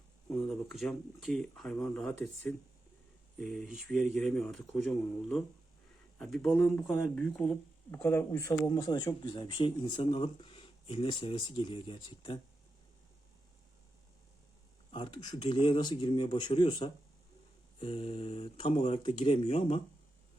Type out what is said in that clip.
Ona da bakacağım ki hayvan rahat etsin. Hiçbir yere giremiyor artık, kocaman oldu. Ya bir balığın bu kadar büyük olup bu kadar uysal olması da çok güzel bir şey. İnsanın alıp eline sevesi geliyor gerçekten. Artık şu deliğe nasıl girmeye başarıyorsa tam olarak da giremiyor ama.